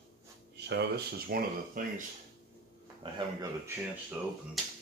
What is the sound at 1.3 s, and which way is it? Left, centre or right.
Speech, right.